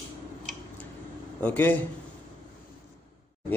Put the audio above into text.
Oke.